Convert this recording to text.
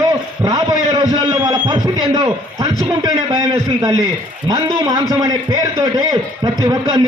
రాబోయే రోజులలో వాళ్ళ పరిస్థితి ఏందో తలుచుకుంటేనే భయం వేస్తుంది తల్లి. మందు మాంసం అనే పేరుతోటి ప్రతి ఒక్క.